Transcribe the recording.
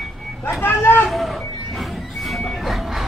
Dahan lang!